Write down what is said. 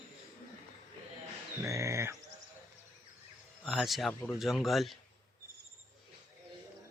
ને આ છે આપણું જંગલ.